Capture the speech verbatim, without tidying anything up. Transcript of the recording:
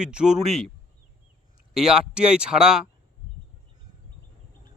জরুরি। এই আরটিআই ছাড়া।